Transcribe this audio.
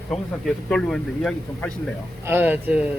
동영상 계속 돌리고 있는데 이야기 좀 하실래요? 아, 저.